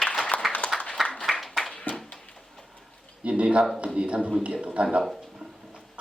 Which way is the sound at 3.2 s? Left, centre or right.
Right.